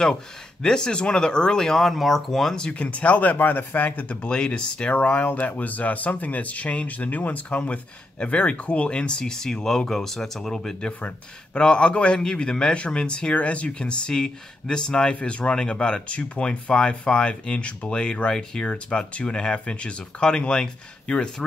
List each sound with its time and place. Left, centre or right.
0.0 s speech: centre
2.5 s speech: left
10.9 s speech: left
18.7 s speech: left